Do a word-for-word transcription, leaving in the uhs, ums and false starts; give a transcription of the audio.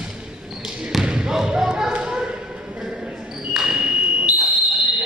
Go, go, go!